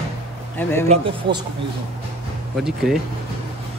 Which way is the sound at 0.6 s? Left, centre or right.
Centre.